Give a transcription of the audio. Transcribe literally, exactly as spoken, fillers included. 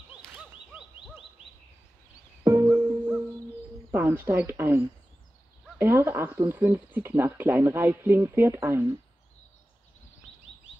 Bahnsteig eins. R achtundfünfzig nach Kleinreifling fährt ein.